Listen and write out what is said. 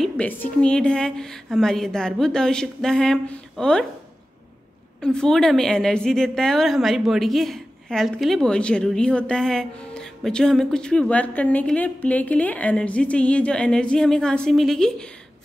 Basic need है, हमारी आधारभूत आवश्यकता है। और फूड हमें एनर्जी देता है और हमारी बॉडी की हेल्थ के लिए बहुत ज़रूरी होता है। बच्चों, हमें कुछ भी वर्क करने के लिए, प्ले के लिए एनर्जी चाहिए। जो एनर्जी हमें कहाँ से मिलेगी?